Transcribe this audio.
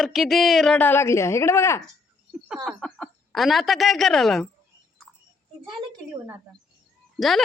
किती रडा लागल्या इकडे बघा. आणि आता काय करायला? झालं की लिहून आता. झालं.